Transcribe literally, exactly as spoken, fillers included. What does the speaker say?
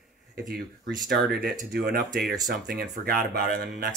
If you restarted it to do an update or something and forgot about it, and then the next